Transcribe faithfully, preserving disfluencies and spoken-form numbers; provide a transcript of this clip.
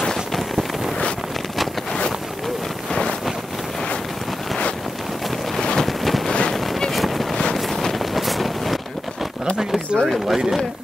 I don't think it needs very lighting.